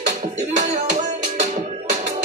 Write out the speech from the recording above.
Dímelo, güey.